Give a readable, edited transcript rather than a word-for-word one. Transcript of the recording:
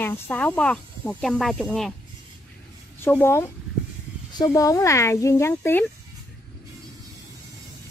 6 bo 130 ngàn. Số 4. Số 4 là duyên dáng tím.